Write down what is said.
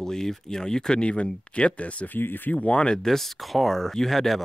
Believe, you know, you couldn't even get this. If you wanted this car, you had to have a